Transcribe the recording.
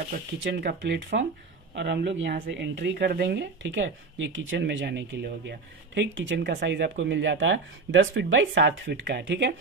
आपका किचन का प्लेटफॉर्म, और हम लोग यहाँ से एंट्री कर देंगे, ठीक है। ये किचन में जाने के लिए हो गया, ठीक। किचन का साइज आपको मिल जाता है 10 feet by 7 feet का, ठीक है।